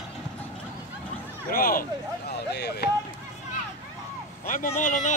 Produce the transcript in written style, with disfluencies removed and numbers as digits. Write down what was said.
Bravo. Bravo, Deve. Ajmo malo.